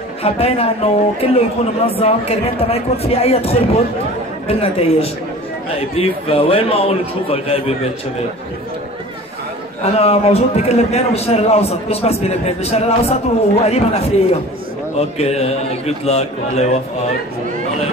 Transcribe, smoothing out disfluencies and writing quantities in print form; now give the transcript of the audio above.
حبينا انه كله يكون منظم كرمال ما يكون في اي تخربط بالنتائج. طيب ايف، وين معقول نشوفك غير ببيت شباب؟ أنا موجود بكل لبنان وبالشرق الأوسط، مش بس بلبنان، بالشرق الأوسط وقريبا افريقيا. Okay، good luck والله يوفقك والله.